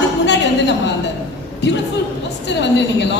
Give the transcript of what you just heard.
அதுக்கு முன்னாடி வந்து நம்ம அந்த பியூட்டிஃபுல் போஸ்டரை வந்து நீங்கள்.